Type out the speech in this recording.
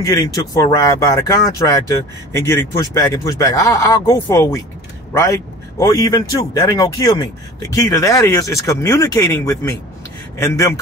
Getting took for a ride by the contractor and getting pushed back and pushed back. I'll go for a week, right? Or even two. That ain't gonna kill me. The key to that is communicating with me and them.